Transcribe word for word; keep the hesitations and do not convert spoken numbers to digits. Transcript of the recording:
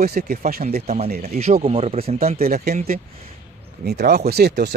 Jueces que fallan de esta manera. Y yo, como representante de la gente, mi trabajo es este, o sea,